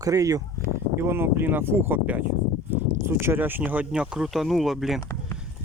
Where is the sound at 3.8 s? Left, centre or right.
Centre.